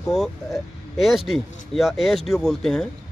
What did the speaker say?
को ASD या ASDO बोलते हैं।